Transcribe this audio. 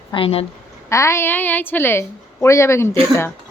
Final. এই এই এই ছেলে, পড়ে যাবে কিন্তু এটা।